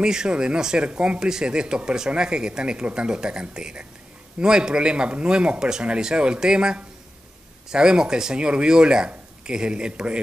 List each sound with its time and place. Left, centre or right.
0.0 s speech: centre